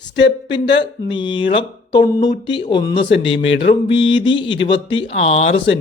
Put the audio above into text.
സ്റ്റെപ്പിന്റെ നീളം 91 സെൻറ്റിമീറ്ററും വീതി 26.